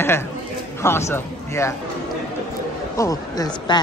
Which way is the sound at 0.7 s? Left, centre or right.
Centre.